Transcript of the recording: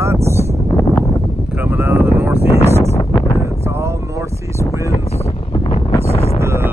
Knots coming out of the northeast. It's all northeast winds. This is the